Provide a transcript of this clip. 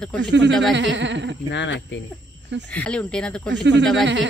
ಕೊಡ್ಲಿಕ್ಕೆ ಉಂಟಾ ಬಾಕಿ? ನಾನು ಹಾಕ್ತೇನೆ. ಅಲ್ಲಿ ಉಂಟು, ಏನಾದ್ರು ಕೊಡ್ಲಿಕ್ಕೆ ಉಂಟಾ ಬಾಕಿ?